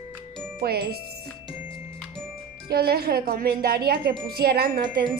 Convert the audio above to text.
Pues yo les recomendaría que pusieran atención.